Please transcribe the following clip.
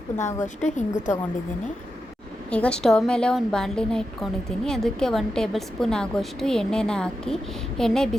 Spoon ಆಗುವಷ್ಟು ಹಿಂಗು ತೊಗೊಂಡಿದ್ದೀನಿ. ಈಗ ಸ್ಟವ್ ಮೇಲೆ ಒಂದು ಬಾಣಲಿನ ಇಟ್ಕೊಂಡಿದ್ದೀನಿ. ಅದಕ್ಕೆ 1 ಟೇಬಲ್ ಸ್ಪೂನ್ ಆಗುವಷ್ಟು ಎಣ್ಣೆನ ಹಾಕಿ, ಎಣ್ಣೆ ಬಿಸಿ.